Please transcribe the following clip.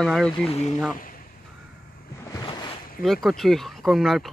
Canale di Lina. Eccoci con un altro.